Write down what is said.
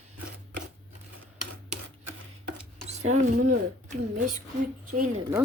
Sen bunu bir meskul şeyle nasıl